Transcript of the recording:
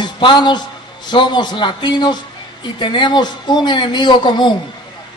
Hispanos, somos latinos y tenemos un enemigo común.